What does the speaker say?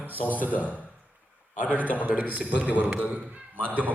ಸಂಸ್ಥೆದ ಆಡಳಿತ ಮಂಡಳಿಗೆ ಸಿಬ್ಬಂದಿ ವರ್ಗವಾಗಿ ಮಾಧ್ಯಮ.